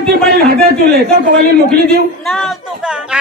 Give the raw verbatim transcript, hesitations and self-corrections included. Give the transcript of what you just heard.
ती बाई हातात तुले तो कवाली मोकली देऊ. ना तुका.